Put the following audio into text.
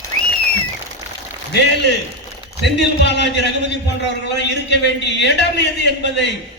வேலு, செந்தில் பாலாஜி, ரகுபதி போன்றவர்களாம் இருக்க வேண்டிய இடம் எது என்பதை.